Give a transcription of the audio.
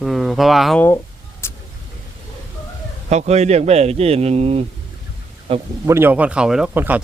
เพราะว่าเฮาเคยเลี้ยงแบ้ตะกี้มันบ่ได้ยอมคอนเขาเลยเนาะ คอนเขา